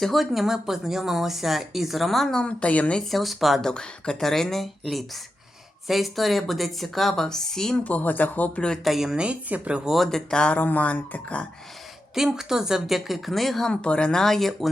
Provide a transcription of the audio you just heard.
Сьогодні ми познайомимося із романом «Таємниця у спадок» Катерини Ліпс. Ця історія буде цікава всім, кого захоплюють таємниці, пригоди та романтика. Тим, хто завдяки книгам поринає у